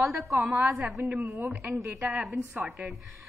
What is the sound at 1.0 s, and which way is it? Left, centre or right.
Speech, right.